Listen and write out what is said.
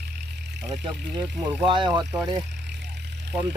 હવે ચોક બીજો એક મુર્ગો આવ્યો હોત તો વળી કોમ.